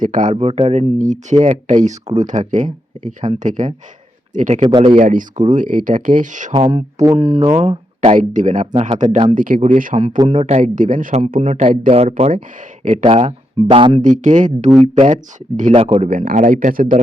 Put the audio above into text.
যে কার্বোরেটরের নিচে একটা স্ক্রু থাকে, এখান থেকে এটাকে বলে এয়ার স্ক্রু। এটাকে সম্পূর্ণ টাইট দিবেন, আপনার হাতের ডান দিকে ঘুরিয়ে সম্পূর্ণ টাইট দিবেন। সম্পূর্ণ টাইট দেওয়ার পরে এটা বাম দিকে দুই প্যাচ ঢিলা করবেন, আড়াই প্যাচের দরকার।